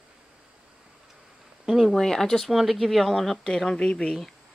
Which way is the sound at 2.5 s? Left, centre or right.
Centre.